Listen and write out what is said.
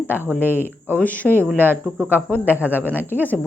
তাহলে অবশ্যই এগুলা টুকরো কাপড় দেখা যাবে না, ঠিক আছে।